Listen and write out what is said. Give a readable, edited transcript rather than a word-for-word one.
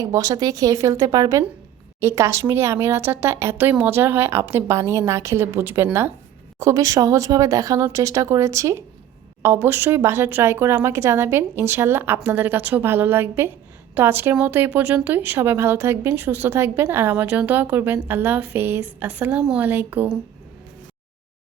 এক বসাতেই খেয়ে ফেলতে পারবেন। এই কাশ্মীরি আমের আচারটা এতই মজার হয়, আপনি বানিয়ে না খেলে বুঝবেন না। খুবই সহজভাবে দেখানোর চেষ্টা করেছি। অবশ্যই বাসায় ট্রাই করে আমাকে জানাবেন, ইনশাল্লাহ আপনাদের কাছেও ভালো লাগবে। তো আজকের মতো এই পর্যন্তই। সবাই ভালো থাকবেন, সুস্থ থাকবেন আর আমার জন্য দোয়া করবেন। আল্লাহ হাফেজ। আসসালামু আলাইকুম।